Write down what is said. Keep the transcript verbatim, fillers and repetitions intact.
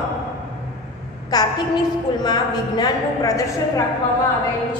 કાર્તિકની સ્કૂલમાં વિજ્ઞાનનું પ્રદર્શન રાખવામાં આવેલું.